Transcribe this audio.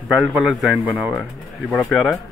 Belt वाला design बना हुआ है, ये बड़ा प्यारा है।